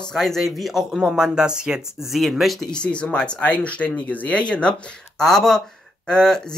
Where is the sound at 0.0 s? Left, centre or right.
Centre.